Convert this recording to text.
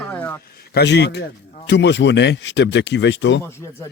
Kazik, tu mŏsz ône sztepdeki, weź to.